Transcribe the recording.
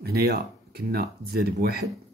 هنايا كنا تزاد بواحد.